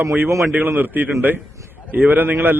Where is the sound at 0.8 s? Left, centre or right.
Right.